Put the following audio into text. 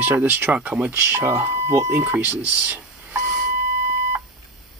Start this truck, how much volt increases.